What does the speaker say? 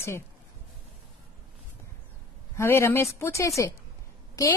છે. હવે રમેશ પૂછે છે કે